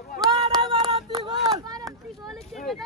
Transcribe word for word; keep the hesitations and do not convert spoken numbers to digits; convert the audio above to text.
What a Goal!